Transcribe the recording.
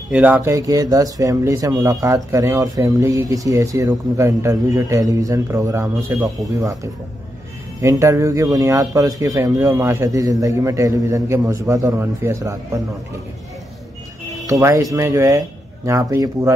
इलाके के 10 फैमिली से मुलाकात करें और फैमिली की किसी ऐसी रुकन का इंटरव्यू जो टेलीविज़न प्रोग्रामों से बखूबी वाकिफ़ हो। इंटरव्यू की बुनियाद पर उसकी फैमिली और माशरती ज़िंदगी में टेलीविज़न के मुस्बत और मनफी असरात पर नोट लिखें। तो भाई इसमें जो है यहाँ पे ये पूरा।